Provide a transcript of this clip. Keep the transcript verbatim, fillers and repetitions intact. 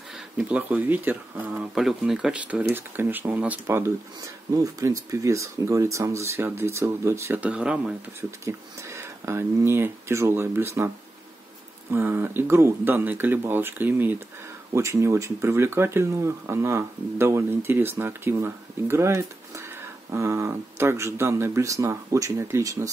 Неплохой ветер, полетные качества резко, конечно, у нас падают. Ну и, в принципе, вес, говорит сам за себя, две целых две десятых грамма. Это все-таки не тяжелая блесна. Игру данная колебалочка имеет очень и очень привлекательную. Она довольно интересно, активно играет. Также данная блесна очень отлично.